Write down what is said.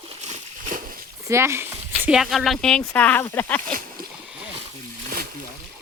เสียกำลังแฮงซาบ่ได้ โอ้ย เพิ่นบ่ได้เสียเด้